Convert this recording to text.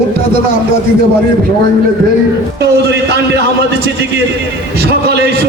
ভোটটা যেন আমরা দিতে পারি, সবাই মিলে দেই। চৌধুরী তানভীর আহমদ সিদ্দিকীর সকলেই।